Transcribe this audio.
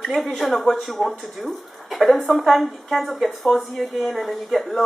Clear vision of what you want to do, but then sometimes it kind of gets fuzzy again, and then you get lost.